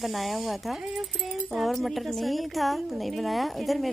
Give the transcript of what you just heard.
बनाया हुआ था और मटर नहीं था तो नहीं बनाया। इधर मेरा।